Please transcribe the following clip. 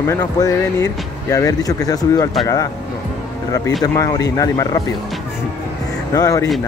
Menos puede venir y haber dicho que se ha subido al Tagadá. No, el rapidito es más original y más rápido. No, es original.